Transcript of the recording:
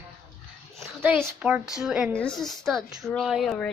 Today is part 2 and this is the dry already.